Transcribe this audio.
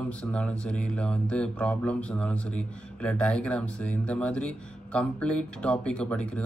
இருந்தாலும் சரி, இல்லை வந்து ப்ராப்ளம்ஸ் இருந்தாலும் சரி, இல்லை டயக்ராம்ஸு, இந்த மாதிரி கம்ப்ளீட் டாப்பிக்கை படிக்கிறது.